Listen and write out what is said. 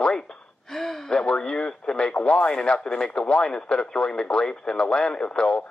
Grapes that were used to make wine, and after they make the wine, instead of throwing the grapes in the landfill,